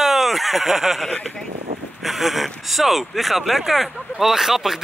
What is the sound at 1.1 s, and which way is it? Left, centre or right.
Speech, centre.